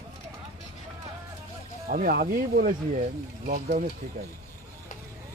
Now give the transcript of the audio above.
আমি আগেই বলেছি লকডাউনের ঠিক আগে।